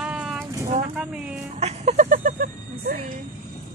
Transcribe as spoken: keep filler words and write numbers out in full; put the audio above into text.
Hi, dito na kami. Kasi.